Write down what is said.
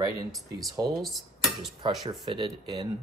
Right into these holes, they're just pressure fitted in.